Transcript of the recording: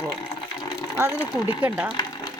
അതിന് കുടിക്കണ്ട.